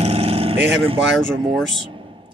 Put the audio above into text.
They having buyer's remorse.